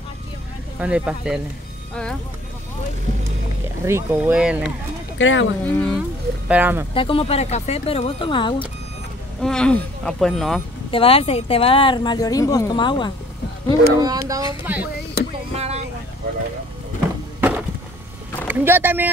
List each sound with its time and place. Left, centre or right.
0.7 s speech: centre
3.8 s speech: centre
5.2 s speech: left
5.7 s speech: centre
6.5 s speech: centre
6.9 s speech: left
9.4 s speech: centre
10.9 s speech: left
14.0 s speech: centre
15.5 s music: right
17.4 s a sound: centre
18.5 s speech: centre